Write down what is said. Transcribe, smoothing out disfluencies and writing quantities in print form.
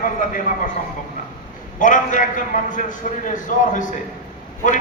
পাল্লা দিয়ে মাপা সম্ভব না। বলেন যে একজন মানুষের শরীরে জ্বর হয়েছে।